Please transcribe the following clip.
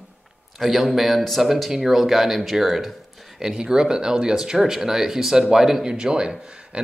A young man, 17-year-old guy named Jared, and he grew up in LDS church, and he said, why didn't you join? And